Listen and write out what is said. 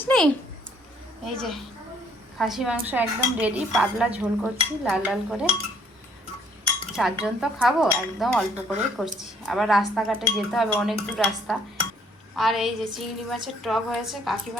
নেই। এই যে খাসি মাংস একদম রেডি, পাতলা ঝোল করছি লাল লাল করে। চারজন তো খাবো, একদম অল্প করেই করছি। আবার রাস্তাঘাটে যেতে হবে, অনেক দূর রাস্তা। আর এই যে চিংড়ি মাছের টক হয়েছে কাকিমা।